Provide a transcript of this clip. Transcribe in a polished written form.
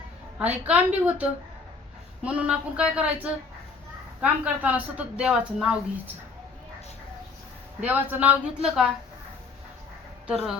आणि काम बी होतं. म्हणून आपण काय करायचं, काम करताना सतत देवाचं नाव घ्यायचं. देवाचं नाव घेतलं का तर.